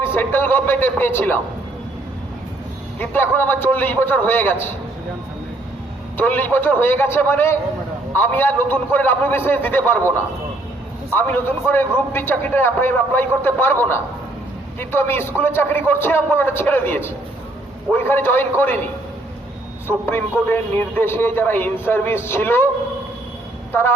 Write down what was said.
Central গভর্নমেন্টে পেয়েছিলাম, কিন্তু এখন আমার 40 বছর হয়ে গেছে। 40 বছর হয়ে গেছে মানে আমি আর নতুন করে ডাব্লিউবিসিএস দিতে পারবো না, আমি নতুন করে গ্রুপ ডি চাকরিটা অ্যাপ্লাই করতে পারবো না। কিন্তু আমি স্কুলে চাকরি করছিলাম বলে ওটা ছেড়ে দিয়েছি, ওইখানে জয়েন করিনি। সুপ্রিম কোর্টের নির্দেশে যারা ইন সার্ভিস ছিল তারা।